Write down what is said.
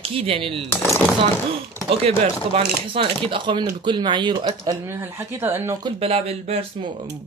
أكيد يعني الحصان، okay بيرس، طبعا الحصان أكيد أقوى منه بكل المعايير واتقل من هالحكي، لأنه كل بلابل البيرس.